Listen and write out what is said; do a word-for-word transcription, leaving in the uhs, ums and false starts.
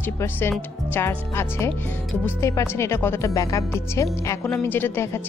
Percent charge আছে। তো বুঝতেই পারছেন এটা কতটা ব্যাকআপ দিচ্ছে। এখন আমি যেটা দেখাচ্ছি।